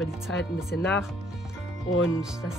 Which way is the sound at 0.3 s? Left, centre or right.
Left.